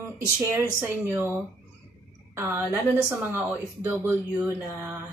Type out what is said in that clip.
I-share sa inyo, lalo na sa mga OFW na.